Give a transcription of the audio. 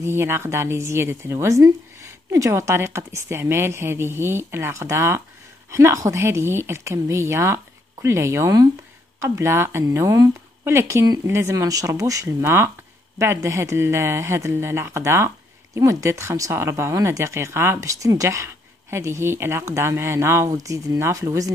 هي العقدة لزيادة الوزن. نرجع طريقة استعمال هذه العقدة. نأخذ هذه الكمية كل يوم قبل النوم، ولكن لازم ما نشربوش الماء بعد هذا العقدة لمدة 45 دقيقة باش تنجح هذه العقدة معنا وتزيد لنا في الوزن.